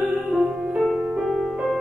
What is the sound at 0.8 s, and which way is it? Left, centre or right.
Music, centre.